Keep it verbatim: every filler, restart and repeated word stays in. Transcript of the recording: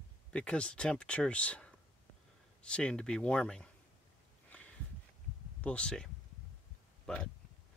Because the temperatures seem to be warming. We'll see. But